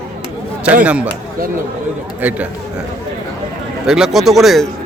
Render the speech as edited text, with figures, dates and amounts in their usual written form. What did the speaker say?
4 number. 4 নম্বর, এই দেখো। এইটা, হ্যাঁ। এগুলা কত করে?